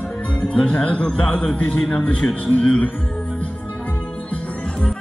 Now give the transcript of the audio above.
Het was eigenlijk wel duidelijk te zien aan de shirts natuurlijk.